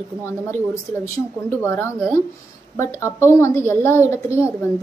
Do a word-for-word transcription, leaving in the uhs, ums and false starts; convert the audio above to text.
இருக்கணும், அந்த மாதிரி ஒரு சில விஷயம் கொண்டு வராங்க. பட் அப்போவும் வந்து எல்லா இடத்துலையும் அது வந்து.